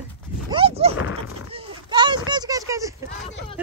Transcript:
Kaç. Kaç kaç kaç kaç.